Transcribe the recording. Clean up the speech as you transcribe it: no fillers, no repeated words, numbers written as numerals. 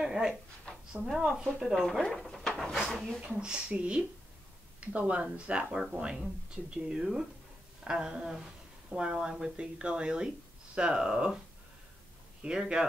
Alright, so now I'll flip it over so you can see the ones that we're going to do while I'm with the ukulele. So here goes.